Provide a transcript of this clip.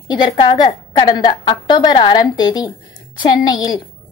இதற்காக கடந்த அக்டோபர் 6ஆம் தேதி சென்னையில்.